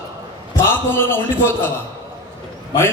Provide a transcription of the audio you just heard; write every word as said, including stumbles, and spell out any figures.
పాపంలోనే ఉండిపోతావా?